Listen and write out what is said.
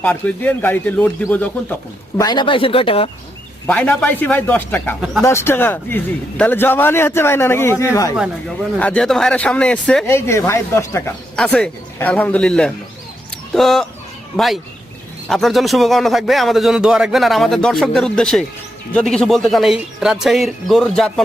পার করে দিন, গাড়িতে লোড দিব যখন তখন। বাইনা পাইছেন কয় টাকা? বাইনা পাইছি ভাই 10 টাকা। 10 টাকা? জি। তাহলে জবানই হচ্ছে বাইনা নাকি? জি ভাই। আর যেহেতু ভাইরা সামনে এসছে, এই যে ভাই 10 টাকা আছে, আলহামদুলিল্লাহ। তো ভাই আপনার জন্য শুভকামনা থাকবে, আমাদের জন্য দোয়া রাখবেন। আর আমাদের দর্শকদের উদ্দেশ্যে যদি কিছু বলতে চান এই রাজশাহীর গরুর জাত।